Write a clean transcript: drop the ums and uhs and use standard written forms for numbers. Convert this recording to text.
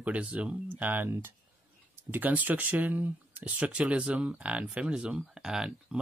Criticism and deconstruction, structuralism and feminism, and